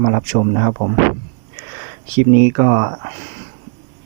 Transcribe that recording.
มารับชมนะครับผม คลิปนี้ก็